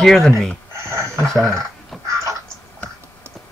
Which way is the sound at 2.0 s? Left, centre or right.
Right.